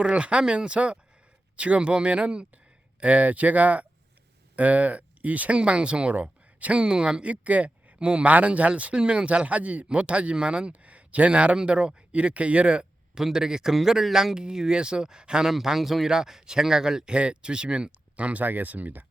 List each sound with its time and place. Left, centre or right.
0.0 s speech: right
5.5 s speech: right
6.8 s speech: right
7.4 s a sound: right
7.9 s speech: right
8.2 s speech: right
13.2 s speech: centre
15.8 s speech: centre
16.0 s speech: centre
17.1 s speech: right
18.2 s speech: right
18.4 s speech: right